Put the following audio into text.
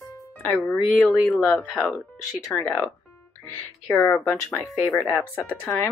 I really love how she turned out. Here are a bunch of my favorite apps at the time.